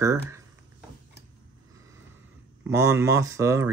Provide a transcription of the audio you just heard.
Mon Mothma.